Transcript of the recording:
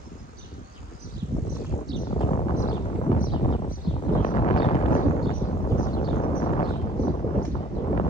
(no speech)